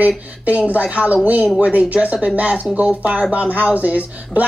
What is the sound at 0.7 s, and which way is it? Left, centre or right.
Speech, right.